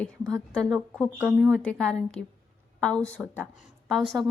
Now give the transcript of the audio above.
भक्त लोक खूप कमी होते, कारण की पाऊस होता. पावसामुळे.